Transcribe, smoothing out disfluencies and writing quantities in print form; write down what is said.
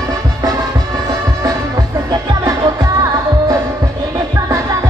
No sé qué te habrá contado, que vienes a Magdalena.